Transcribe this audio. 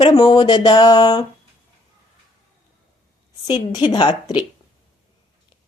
ప్రమోదదా. Siddhidatri.